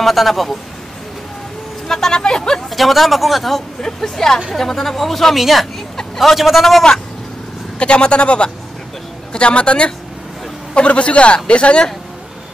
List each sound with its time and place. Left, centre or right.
0.0 s speech: centre
1.9 s speech: centre
2.7 s speech: centre
3.8 s speech: centre
7.8 s a man's voice: left